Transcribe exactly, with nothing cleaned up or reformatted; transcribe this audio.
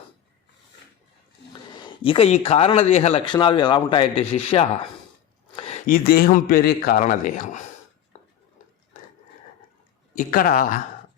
ఇక ఈ కారణదేహ లక్షణాలు ఎలా ఉంటాయంటే శిష్య, ఈ దేహం పేరే కారణదేహం. ఇక్కడ.